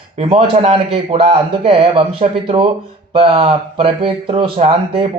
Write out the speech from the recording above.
విమోచనానికి కూడా. అందుకే వంశపితృ ప్రపితృ శాంతి.